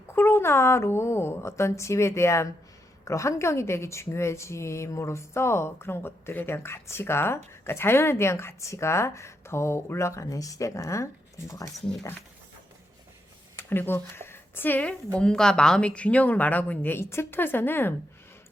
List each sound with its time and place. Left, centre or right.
0.1 s speech: left
10.2 s speech: left
13.6 s speech: left